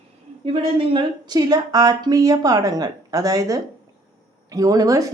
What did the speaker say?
ഇവിടെ നിങ്ങൾ ചില ആത്മീയ പാഠങ്ങൾ, അതായത് യൂണിവേഴ്സ്.